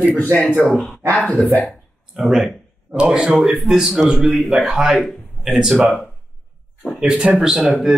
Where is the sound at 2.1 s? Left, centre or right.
Centre.